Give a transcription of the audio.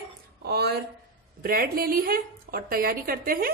और ब्रेड ले ली है और तैयारी करते हैं।